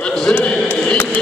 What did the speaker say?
Representing